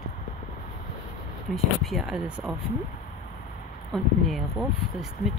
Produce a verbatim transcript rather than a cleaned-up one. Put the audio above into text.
Ich habe hier alles offen und Nero frisst mit.